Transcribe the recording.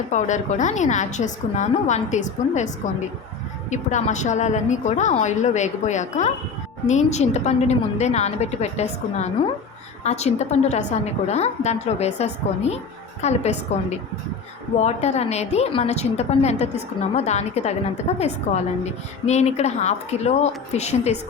Powder కూడా నేను add చేసుకున్నాను, 1 టీ స్పూన్ వేసుకోండి. ఇప్పుడు ఆ మసాలాలన్నీ కూడా ఆయిల్లో వేగిపోయాక నేను చింతపండుని ముందే నానబెట్టి పెట్టేసుకున్నాను. ఆ చింతపండు రసాన్ని కూడా దాంట్లో వేసేసుకొని కలిపేసుకోండి. వాటర్ అనేది మన చింతపండు ఎంత తీసుకున్నామో దానికి తగినంతగా వేసుకోవాలండి. నేను ఇక్కడ హాఫ్ కిలో ఫిష్ని తీసుకున్నాను.